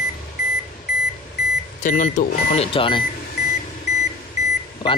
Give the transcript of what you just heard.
Trên con tụ, con điện trở này. Các bạn.